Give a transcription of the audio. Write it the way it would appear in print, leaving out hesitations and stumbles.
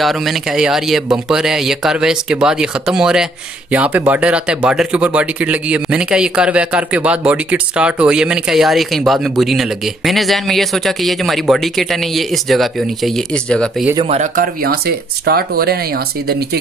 रहा हूँ। मैंने कहा यार ये बम्पर है, ये कर्व है, इसके बाद ये ख़त्म हो रहा है, यहाँ पे बॉर्डर आता है, बॉर्डर के ऊपर बॉडी किट लगी है। मैंने कहा ये कर्व है, कर्व के बाद body kit start हो रही है। मैंने कहा यार ये कहीं बाद में बुरी ना लगे। मैंने जहन में ये सोचा कि ये जो हमारी बॉडी किट है ना ये इस जगह पे होनी चाहिए, इस जगह पे। ये जो हमारा कर्व यहाँ से स्टार्ट हो रहा है ना, यहाँ से इधर नीचे।